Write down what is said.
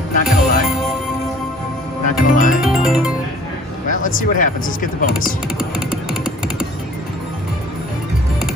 Not gonna lie. Not gonna lie. Well, let's see what happens. Let's get the bonus.